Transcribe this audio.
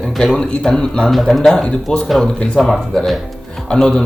ಕೆಲವೊಂದು ನನ್ನ ತಂಡ ಇದಕ್ಕೋಸ್ಕರ ಒಂದು ಕೆಲಸ ಮಾಡ್ತಿದ್ದಾರೆ ಅನ್ನೋದೊಂದು.